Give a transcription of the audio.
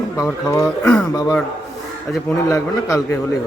বাবার খাওয়া, বাবার আজকে পনির লাগবে না, কালকে হলেই হবে।